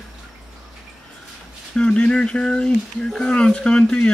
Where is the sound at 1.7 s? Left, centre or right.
Centre.